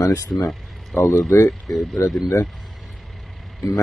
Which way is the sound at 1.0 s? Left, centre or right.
Left.